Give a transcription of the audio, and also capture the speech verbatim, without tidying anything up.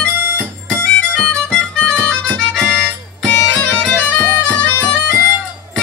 (no speech)